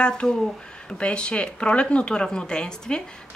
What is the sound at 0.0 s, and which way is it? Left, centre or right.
Speech, centre.